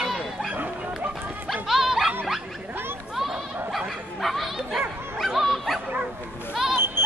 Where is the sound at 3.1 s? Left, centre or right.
Centre.